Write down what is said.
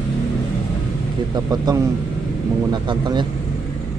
Kita potong menggunakan tang ya.